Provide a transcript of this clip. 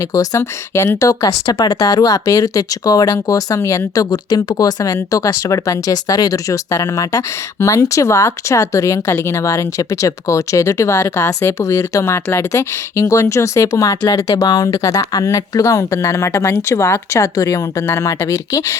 కోసం ఎంతో కష్టపడతారు. ఆ పేరు తెచ్చుకోవడం కోసం, ఎంతో గుర్తింపు కోసం ఎంతో కష్టపడి పనిచేస్తారు, ఎదురు చూస్తారనమాట. మంచి వాక్చాతుర్యం కలిగిన వారని చెప్పి చెప్పుకోవచ్చు. ఎదుటి వారు కాసేపు వీరితో మాట్లాడితే ఇంకొంచెం సేపు మాట్లాడితే బాగుండు కదా అన్నట్లుగా ఉంటుందన్నమాట. మంచి వాక్చాతుర్యం ఉంటుందన్నమాట వీరికి.